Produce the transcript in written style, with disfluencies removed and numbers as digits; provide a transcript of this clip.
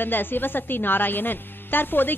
சிவசக்தி நாராயணன் தற்போது